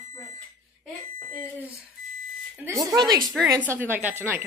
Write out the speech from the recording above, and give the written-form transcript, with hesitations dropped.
But it is. And this We'll probably experience something like that tonight.